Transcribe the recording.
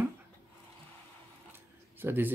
So this